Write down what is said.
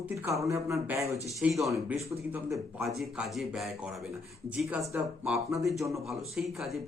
কারণে আপনার ব্যয় হচ্ছে সেই ধরনের বৃহস্পতি কিন্তু আপনাদের বাজে কাজে ব্যয় করাবে না। যে কাজটা আপনাদের জন্য ভালো সেই কাজে।